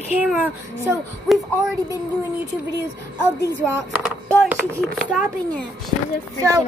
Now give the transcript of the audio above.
Camera. So we've already been doing YouTube videos of these rocks, but she keeps stopping it. She's a freaking.